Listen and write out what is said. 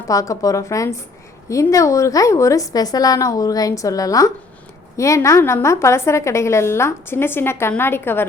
பார்க்க போகிறோம் ஃப்ரெண்ட்ஸ். இந்த ஊறுகாய் ஒரு ஸ்பெஷலான ஊறுகாய்ன்னு சொல்லலாம். ஏன்னா நம்ம பலசர கடைகளெல்லாம் சின்ன சின்ன கண்ணாடி கவர்.